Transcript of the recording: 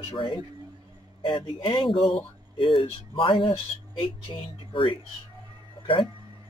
Range, and the angle is minus 18 degrees, okay?